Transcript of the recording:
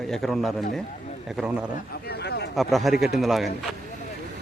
ఎకరం ఉన్నారండి, ఎకరం ఉన్నారా? ఆ ప్రహరీ కట్టింది లాగండి.